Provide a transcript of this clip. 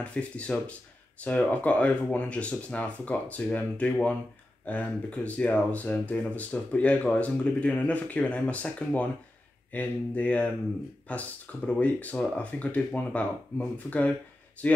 50 subs. So I've got over 100 subs now. I forgot to do one because yeah, I was doing other stuff. But yeah, guys, I'm going to be doing another Q&A, my second one in the past couple of weeks. So I think I did one about a month ago. So yeah.